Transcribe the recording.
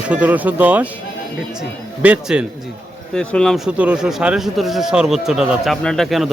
1710 বেচছি। বেচছেন? জি। তো শুনলাম 1700, 1750 সর্বোচ্চটা যাচ্ছে, আপনারটা কেন?